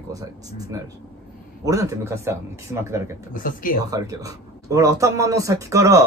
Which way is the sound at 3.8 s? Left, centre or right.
Centre.